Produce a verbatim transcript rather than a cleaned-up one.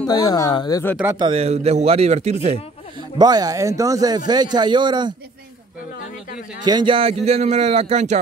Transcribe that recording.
De eso se trata, de, de jugar y divertirse. Vaya, entonces fecha y hora. ¿Quién ya, quién tiene el número de la cancha?